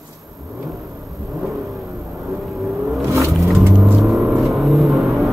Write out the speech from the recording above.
(no speech)